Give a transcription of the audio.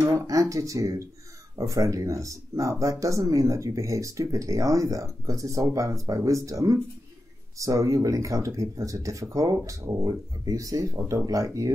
Attitude of friendliness. Now, that doesn't mean that you behave stupidly either, because it's all balanced by wisdom. So you will encounter people that are difficult or abusive or don't like you.